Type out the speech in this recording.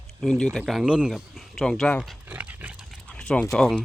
นู่นอยู่แต่กลางนุ่นครับช่องเจ้า ช่องทอง